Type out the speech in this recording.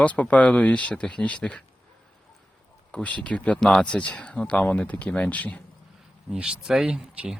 Попереду і ще технічних кущиків 15. Ну, там вони такі менші, ніж цей, чи.